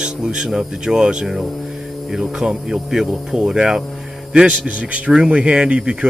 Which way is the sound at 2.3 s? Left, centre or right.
Centre.